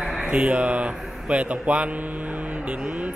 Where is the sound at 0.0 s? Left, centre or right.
Centre.